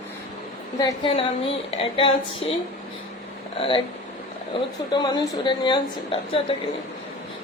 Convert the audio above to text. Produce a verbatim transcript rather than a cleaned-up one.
দেখেন, আমি একা আছি আর এক ও ছোট মানুষ, ওরা নিয়ে আসছি বাচ্চাটাকে নিয়ে।